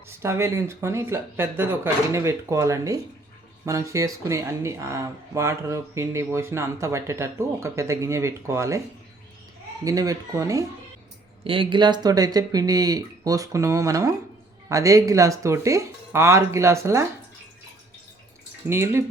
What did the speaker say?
Stove వెలిగించుకొని ఇట్లా పెద్దది ఒక గిన్నె పెట్టుకోవాలండి. మనం చేసుకునే అన్ని వాటర్ పిండి పోసిన అంతా పట్టేటట్టు ఒక పెద్ద గిన్నె పెట్టుకోవాలి. గిన్నె పెట్టుకొని ఏ గిలాస్ తోటి అయితే పిండి పోసుకున్నామో మనము అదే గిలాస్ తోటి 6 గ్లాసుల నీళ్ళు.